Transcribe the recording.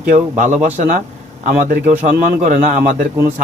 কেউ ভালোবাসে না, আমাদের কেউ সম্মান করে না, আমাদের কোনো।